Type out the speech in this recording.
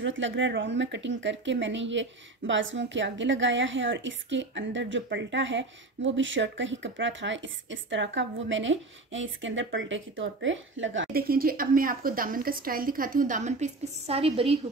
लग रहा है। राउंड में कटिंग करके मैंने ये बाजुओं के आगे लगाया है और इसके अंदर जो पलटा है वो भी शर्ट का ही कपड़ा था इस तरह का, वो मैंने इसके अंदर पलटे के तौर पे लगा। देखें जी, अब मैं आपको दामन का स्टाइल दिखाती हूँ। दामन पे इस पर सारी बड़ी।